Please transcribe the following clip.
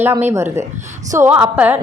எல்லாமே வருது. ஸோ அப்போ.